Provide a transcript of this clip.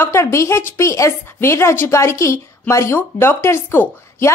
Doctor BHPS Veerraju గారికి మరియు doctors కు.